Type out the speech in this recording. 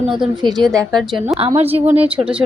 নতুন ভিডিও দেখার জন্য। আমার জীবনের ছোট ছোট।